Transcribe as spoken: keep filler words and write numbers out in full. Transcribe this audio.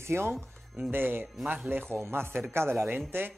De más lejos, más cerca de la lente.